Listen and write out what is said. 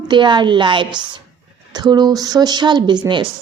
Their lives through social business.